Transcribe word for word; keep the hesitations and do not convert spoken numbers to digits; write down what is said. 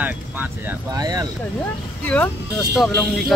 पाँच हजार पायल। दोस्तों अब लोग निकल।